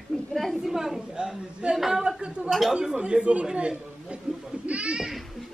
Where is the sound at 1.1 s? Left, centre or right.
Right.